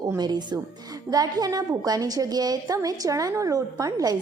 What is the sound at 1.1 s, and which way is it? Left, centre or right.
A woman's voice, right.